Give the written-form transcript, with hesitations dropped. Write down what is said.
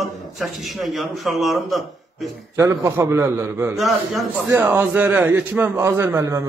Çəkilişlə gəlin, uşaqlarım da Gəlib baxa bilərlər, bəli. Bəli, gəlib Sizə Azərə, ya kimə, Azər müəllimə.